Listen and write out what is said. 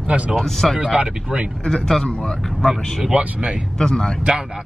No, it's not. If it was It's so bad. bad, it'd be green. It doesn't work. Rubbish. It works for me. Doesn't it? Down that.